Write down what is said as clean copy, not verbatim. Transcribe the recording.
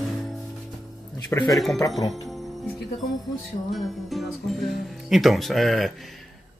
A gente prefere comprar pronto. Explica como funciona, como que nós compramos. Então,